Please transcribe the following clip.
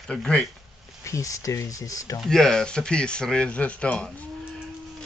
The great piece de resistance. Yes, the piece de resistance.